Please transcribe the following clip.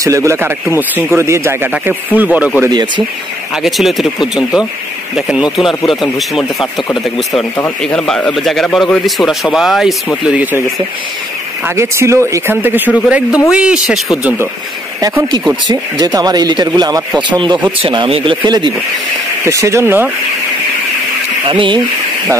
ছিল, এগুলোকে আরেকটু মসৃণ করে দিয়ে জায়গাটাকে ফুল বড় করে দিয়েছি। আগে ছিল এতটুকু পর্যন্ত। দেখেন নতুন আর পুরাতন ভুসির মধ্যে পার্থক্যটা দেখে বুঝতে পারেন। তখন এখানে জায়গাটা বড় করে দিচ্ছি, ওরা সবাই স্মুথলি ওদিকে চলে গেছে। আগে ছিল এখান থেকে শুরু করে একদম ওই শেষ পর্যন্ত। এখন কি করছি, যেহেতু আমার এই লিটারগুলো আমার পছন্দ হচ্ছে না, আমি এগুলো ফেলে দিব, তো সেজন্য আমি